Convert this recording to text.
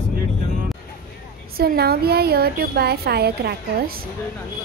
So now we are here to buy firecrackers.